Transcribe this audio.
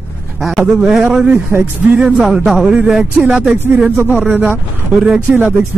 അത് വേറൊരു എക്സ്പീരിയൻസ് ആണ് കേട്ടോ. ഒരു രക്ഷയില്ലാത്ത എക്സ്പീരിയൻസ് എന്ന് പറഞ്ഞു കഴിഞ്ഞാൽ ഒരു രക്ഷയില്ലാത്ത എക്സ്പീരിയൻസ്.